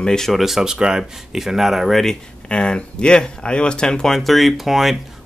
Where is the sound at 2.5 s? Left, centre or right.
Centre.